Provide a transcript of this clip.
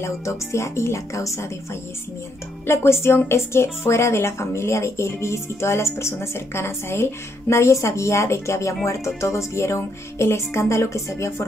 La autopsia y la causa de fallecimiento. La cuestión es que fuera de la familia de Elvis y todas las personas cercanas a él, nadie sabía de que había muerto. Todos vieron el escándalo que se había formado.